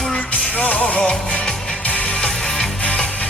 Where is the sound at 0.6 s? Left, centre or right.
Left.